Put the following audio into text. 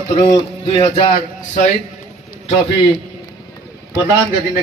रु 2000 सहित ट्रफी प्रदान गरिने।